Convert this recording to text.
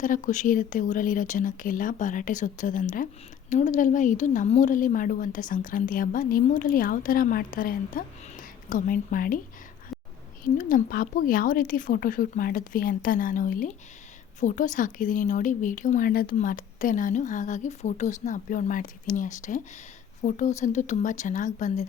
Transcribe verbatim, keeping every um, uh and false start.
ಥರ ಖುಷಿ ಇರುತ್ತೆ ಊರಲ್ಲಿರೋ ಜನಕ್ಕೆಲ್ಲ ಭರಾಟೆ ಸುತ್ತೋದಂದರೆ. ನೋಡಿದ್ರಲ್ವ, ಇದು ನಮ್ಮೂರಲ್ಲಿ ಮಾಡುವಂಥ ಸಂಕ್ರಾಂತಿ ಹಬ್ಬ. ನಿಮ್ಮೂರಲ್ಲಿ ಯಾವ ಥರ ಮಾಡ್ತಾರೆ ಅಂತ ಕಾಮೆಂಟ್ ಮಾಡಿ. ಇನ್ನು ನಮ್ಮ ಪಾಪುಗೆ ಯಾವ ರೀತಿ ಫೋಟೋಶೂಟ್ ಮಾಡಿದ್ವಿ ಅಂತ ನಾನು ಇಲ್ಲಿ ಫೋಟೋಸ್ ಹಾಕಿದ್ದೀನಿ ನೋಡಿ. ವೀಡಿಯೋ ಮಾಡೋದು ಮರ್ತೆ ನಾನು, ಹಾಗಾಗಿ ಫೋಟೋಸ್ನ ಅಪ್ಲೋಡ್ ಮಾಡ್ತಿದ್ದೀನಿ ಅಷ್ಟೇ. ಫೋಟೋಸ್ ಅಂತೂ ತುಂಬ ಚೆನ್ನಾಗಿ ಬಂದಿದೆ.